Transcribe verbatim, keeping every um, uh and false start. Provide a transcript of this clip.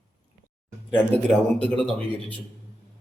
രണ്ട് ഗ്രൗണ്ടുകൾ നവീകരിച്ചു.